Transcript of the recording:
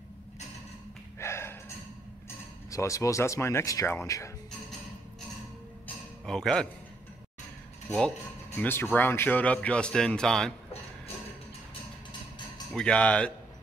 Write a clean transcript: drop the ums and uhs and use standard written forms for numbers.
So I suppose that's my next challenge. Okay. Well, Mr. Brown showed up just in time. We got